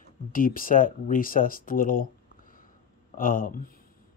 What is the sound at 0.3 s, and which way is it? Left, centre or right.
Speech, left.